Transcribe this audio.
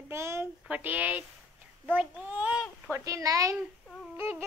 48, 49.